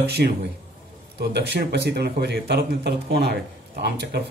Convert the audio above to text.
દક્ષિણ હોય તો દક્ષિણ પછી તમને ખબર છે કે તરત ને તરત કોણ આવે? તો આમ ચક્કર.